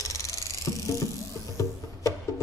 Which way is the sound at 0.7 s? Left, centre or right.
Left.